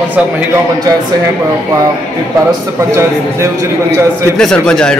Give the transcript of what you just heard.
साहब महीगांव पंचायत से हैं, पारस पंचायत, देवझिरी पंचायत से। कितने सरपंच आए?